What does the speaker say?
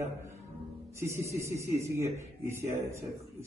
Sí, sí, sí, sí, sí, sige. Y se